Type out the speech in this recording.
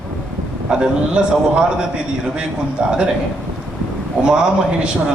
ಅದೆಲ್ಲ ಸೌಹಾರ್ದತೆಯಲ್ಲಿ ಇರಬೇಕು ಅಂತ ಆದರೆ ಉಮಾಮಹೇಶ್ವರ.